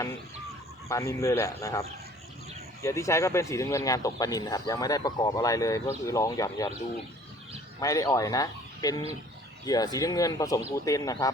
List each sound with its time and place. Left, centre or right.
0.9 s speech: centre
2.8 s speech: centre
7.8 s speech: centre